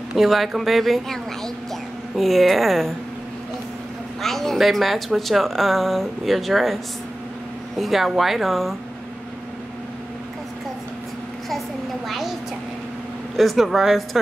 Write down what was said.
You like them, baby? I like them. Yeah. They match with your dress. You got white on. Cause in the white turn. It's Nariah's turn.